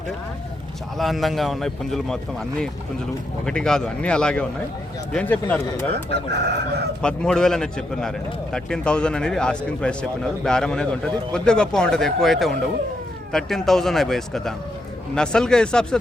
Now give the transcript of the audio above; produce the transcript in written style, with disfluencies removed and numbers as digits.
చాలా అందంగా ఉన్నాయి పుంజులు మొత్తం. అన్ని పుంజులు ఒకటి కాదు, అన్నీ అలాగే ఉన్నాయి. ఏం చెప్పినారు గురుగారు? 13,000 అనేది చెప్పినారండి. 13,000 అనేది ఆస్కింగ్ ప్రైస్ చెప్పినారు. బేరం అనేది ఉంటుంది, కొద్ది గొప్ప ఉంటుంది, ఎక్కువ అయితే ఉండవు. 13,000 అయిపోయి కదా. नस्ल के हिसाब से।